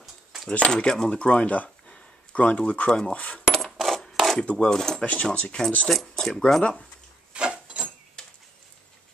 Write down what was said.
I just want to get them on the grinder, grind all the chrome off, give the weld the best chance it can to stick. Let's get them ground up.